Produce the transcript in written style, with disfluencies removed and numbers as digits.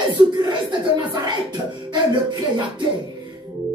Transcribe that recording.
Jésus-Christ de Nazareth est le Créateur.